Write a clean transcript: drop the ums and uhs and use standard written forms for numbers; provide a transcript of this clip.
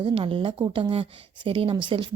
நல்ல கூட்டங்க. சரி, நம்ம செல்ஃப்.